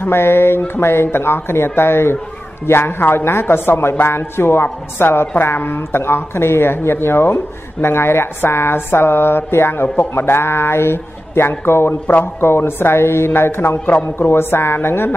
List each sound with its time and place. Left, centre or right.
0.0 s a woman's voice: left